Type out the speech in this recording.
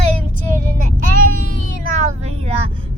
Çerini ey nazlı hilal.